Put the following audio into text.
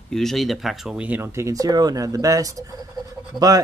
Usually the packs where we hit on ticket 0 are not the best. But